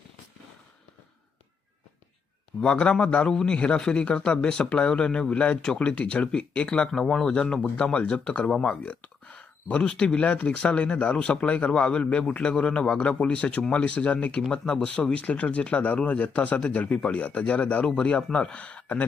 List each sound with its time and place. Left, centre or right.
2.6 s speech: left
8.8 s speech: left